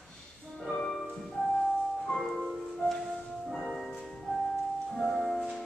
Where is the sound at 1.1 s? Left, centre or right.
Centre.